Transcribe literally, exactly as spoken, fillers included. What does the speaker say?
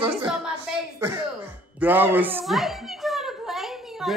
You saw my face too. That was. Why you be trying to play me like